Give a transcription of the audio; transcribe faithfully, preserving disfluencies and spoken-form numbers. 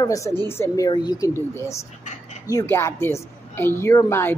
And he said, Mary, you can do this. You got this. And you're my